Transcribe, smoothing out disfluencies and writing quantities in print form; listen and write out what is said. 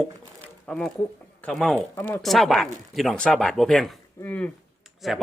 ข้าวเมาคุก ข้าวเม่า ข้าวเม่า 20 บาทพี่น้อง20 บาทบ่แพง อืม แซ่บ